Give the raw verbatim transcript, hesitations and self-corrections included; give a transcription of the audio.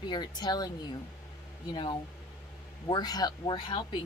Spirit telling you, you know, we're hel- we're helping.